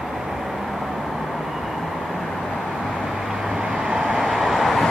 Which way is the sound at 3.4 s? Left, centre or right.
Centre.